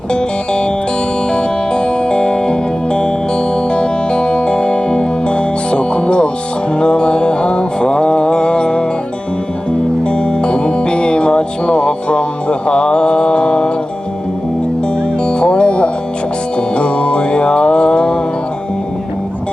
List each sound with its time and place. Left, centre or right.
0.1 s music: left
6.7 s mantra: left
10.1 s music: left
15.3 s music: left